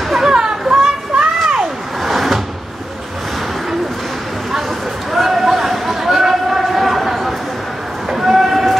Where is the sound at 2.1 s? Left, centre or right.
Centre.